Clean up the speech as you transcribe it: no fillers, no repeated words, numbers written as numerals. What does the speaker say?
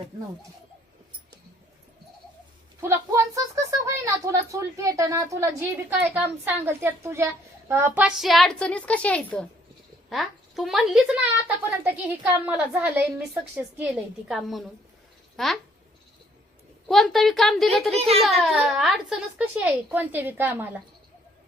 नव्हती. तुला कोणचंच कसं होईना, तुला चूल पेटना, तुला जे बी काय काम सांगल त्यात तुझ्या 500 अडचणीच कशी आहेत? हा, तू म्हणलीच नाही आतापर्यंत की हे काम मला झालंय, मी सक्सेस केलंय ती काम म्हणून. हा, कोणतं बी काम दिलं तरी तुला अडचणच कशी आहे कोणत्या बी कामाला?